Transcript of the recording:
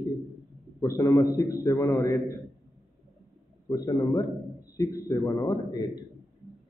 Question number 6, 7 और 8, question number 6, 7 और 8।